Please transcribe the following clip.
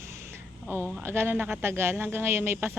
Oh, gano'n nakatagal. Hanggang ngayon may pasa.